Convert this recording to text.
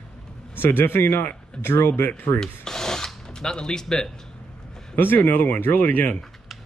So definitely not drill bit proof. Not in the least bit. Let's do another one. Drill it again.